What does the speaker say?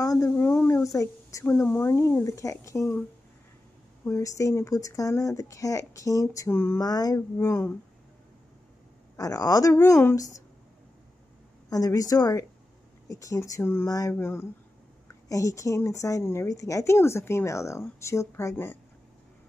In the room, it was like 2 in the morning, and the cat came. We were staying in Punta Cana. The cat came to my room. Out of all the rooms on the resort, it came to my room. And he came inside and everything. I think it was a female, though. She looked pregnant.